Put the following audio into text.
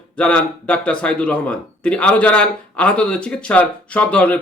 জানান ডাক্তার সাইদুর রহমান। তিনি আরও জানান, আহতদের চিকিৎসার সব ধরনের